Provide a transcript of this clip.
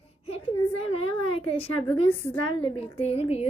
Hepinize merhaba arkadaşlar. Bugün sizlerle birlikte yeni bir